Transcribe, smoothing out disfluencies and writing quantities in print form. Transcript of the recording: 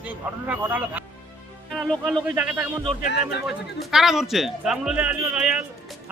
ঘটনাটা ঘটালো। লোকাল লোকে জায়গা তাকে মন ধরছে গ্রামের। কারা ধরছে? গাংললে আলিও রয়্যাল।